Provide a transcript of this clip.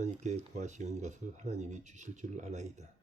하나님께 구하시는 것을 하나님이 주실 줄을 아나이다.